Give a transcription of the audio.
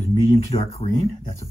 Medium to dark green, that's a